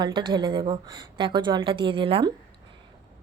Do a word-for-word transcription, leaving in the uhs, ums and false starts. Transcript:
জলটা ঢেলে দেবো। দেখো জলটা দিয়ে দিলাম।